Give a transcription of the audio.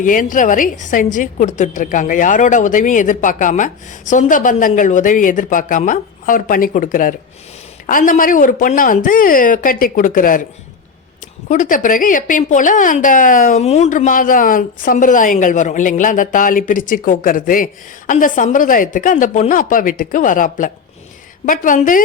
இயன்ற வரை செஞ்சு கொடுத்துட்ருக்காங்க. யாரோட உதவியும் எதிர்பார்க்காம, சொந்த பந்தங்கள் உதவி எதிர்பார்க்காம அவர் பண்ணி கொடுக்குறாரு. அந்த மாதிரி ஒரு பொண்ணை வந்து கட்டி கொடுக்குறாரு. கொடுத்த பிறகு எப்பயும் போல் அந்த 3 மாதம் சம்பிரதாயங்கள் வரும் இல்லைங்களா, அந்த தாலி பிரித்து கோக்கிறது, அந்த சம்பிரதாயத்துக்கு அந்த பொண்ணு அப்பா வீட்டுக்கு வராப்புல. பட் வந்து